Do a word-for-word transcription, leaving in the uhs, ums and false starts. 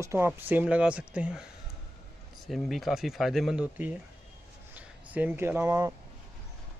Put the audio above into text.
दोस्तों आप सेम लगा सकते हैं, सेम भी काफ़ी फ़ायदेमंद होती है। सेम के अलावा।